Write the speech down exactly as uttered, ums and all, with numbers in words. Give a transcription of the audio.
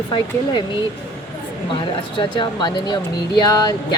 केलं आहे. मी महाराष्ट्राच्या माननीय मीडिया.